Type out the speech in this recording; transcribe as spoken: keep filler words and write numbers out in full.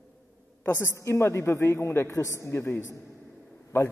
Das ist immer die Bewegung der Christen gewesen, weil